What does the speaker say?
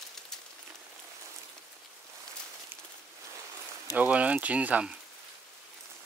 요거는 진삼.